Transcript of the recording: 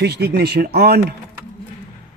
Switch the ignition on.